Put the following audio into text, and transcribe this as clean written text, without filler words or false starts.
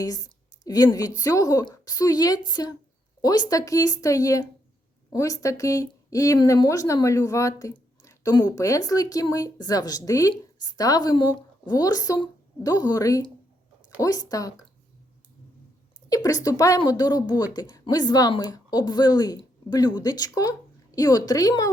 Він від цього псується. Ось такий стає, ось такий, і їм не можна малювати. Тому пензлики ми завжди ставимо ворсом догори. Ось так. І приступаємо до роботи. Ми з вами обвели блюдечко і отримали.